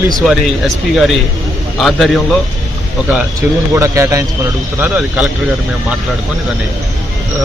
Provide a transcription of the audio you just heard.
Police వారి SP గారి ఆధ్వర్యంలో ఒక చెరువును కూడా కేటాయించమని అడుగుతున్నారు. అది కలెక్టర్ గారు మేము మాట్లాడుకొని దాన్ని.